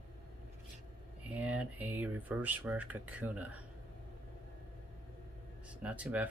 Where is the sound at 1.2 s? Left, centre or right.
Centre.